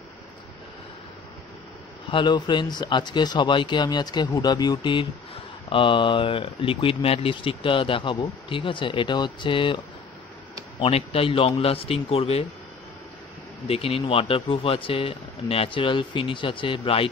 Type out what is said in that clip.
Hello friends, আজকে সবাইকে আমি আজকে হুডা বিউটির লিকুইড ম্যাট লিপস্টিকটা দেখাবো, ঠিক আছে? এটা হচ্ছে অনেকটাই লং লাস্টিং করবে, দেখে নিন, ওয়াটারপ্রুফ আছে, ন্যাচারাল ফিনিশ আছে, ব্রাইট।